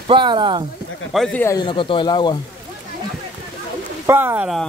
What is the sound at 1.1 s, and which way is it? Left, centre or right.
Speech, centre.